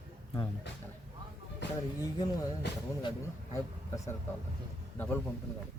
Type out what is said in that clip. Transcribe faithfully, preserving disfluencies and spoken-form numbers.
ಹಾಂ. ಯಾಕಂದ್ರೆ ಈಗಿನ ಸರ್ವನ್ ಗಾಡಿ ಹೈ ಪ್ರೆಷರ್ ಇರ್ತಾವಲ್ಲ, ಡಬಲ್ ಪಂಪಿನ ಗಾಡಿ.